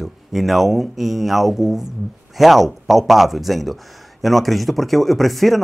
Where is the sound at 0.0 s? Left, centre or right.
Centre.